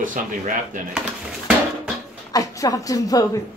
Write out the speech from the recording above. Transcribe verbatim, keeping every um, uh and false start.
With something wrapped in it. I dropped them both.